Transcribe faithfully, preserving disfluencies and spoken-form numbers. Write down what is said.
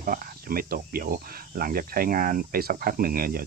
ก็อาจจะไม่ตกเดี๋ยวหลังจากใช้งานไปสักพักหนึ่งเดี๋ยว